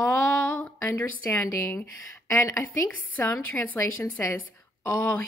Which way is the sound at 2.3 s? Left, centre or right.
Left.